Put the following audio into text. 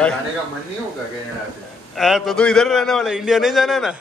जाने का मन नहीं होगा कनाडा से। हाँ, तो तू इधर रहने वाला, इंडिया नहीं जाना ना?